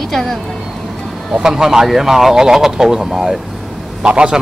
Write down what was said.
呢張得唔得？我分開買嘢啊嘛，我攞個套同埋爸爸想。